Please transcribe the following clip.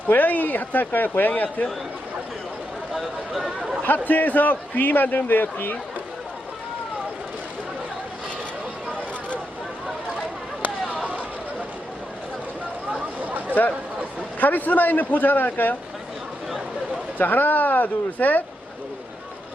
고양이 하트 할까요? 고양이 하트? 하트에서 귀 만들면 돼요, 귀. 자, 카리스마 있는 포즈 하나 할까요? 자, 하나, 둘, 셋.